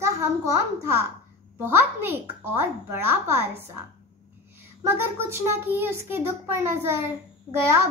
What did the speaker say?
का हम कौन था, बहुत नेक और बड़ा पारसा। मगर कुछ ना की उसके दुख पर नजर, गया।